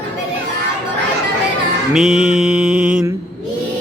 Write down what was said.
মিন।